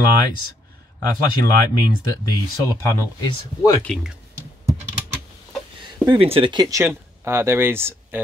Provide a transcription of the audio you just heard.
Lights. Flashing light means that the solar panel is working. Moving to the kitchen, there is